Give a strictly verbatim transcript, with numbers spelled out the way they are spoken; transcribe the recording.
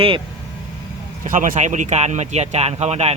ทพ จะเข้ามาใช้บริการมาเจียจานเข้ามาได้.